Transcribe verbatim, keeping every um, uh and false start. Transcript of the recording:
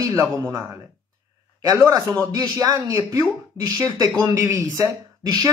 Villa comunale. E allora sono dieci anni e più di scelte condivise, di scelte